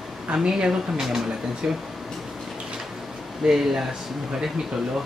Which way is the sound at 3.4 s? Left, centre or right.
Centre.